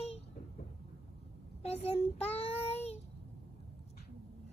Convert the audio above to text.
Present bye.